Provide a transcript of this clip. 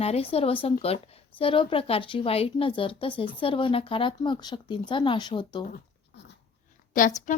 येणारे सर्व संकट, सर्व प्रकारची वाईट नजर तसेच सर्व नकारात्मक शक्तींचा नाश होतो. त्याचप्रमाणे.